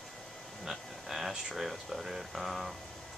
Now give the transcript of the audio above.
An ashtray, that's about it.